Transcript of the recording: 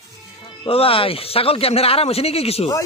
ও ভাই, ছাগল কি আপনার আরাম হয়েছে নাকি কিছু?